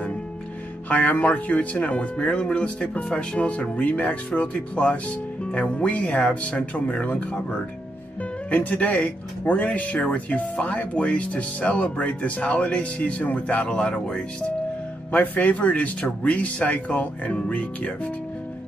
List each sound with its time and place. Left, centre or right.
0.8 s speech: left
13.7 s speech: centre
15.0 s speech: left